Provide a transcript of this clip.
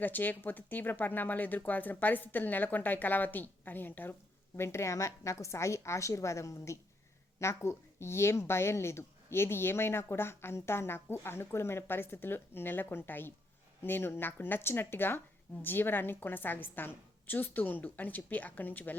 చేయకపోతే తీవ్ర పరిణామాలు ఎదుర్కోవాల్సిన పరిస్థితులు నెలకొంటాయి కళావతి అని అంటారు. వెంటనే ఆమె, నాకు సాయి ఆశీర్వాదం ఉంది, నాకు ఏం భయం లేదు, ఏది ఏమైనా కూడా అంతా నాకు అనుకూలమైన పరిస్థితులు నెలకొంటాయి, నేను నాకు నచ్చినట్టుగా జీవనాన్ని కొనసాగిస్తాను, చూస్తూ ఉండు అని చెప్పి అక్కడి నుంచి.